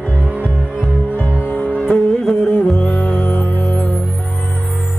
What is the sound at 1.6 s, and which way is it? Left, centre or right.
Music, left.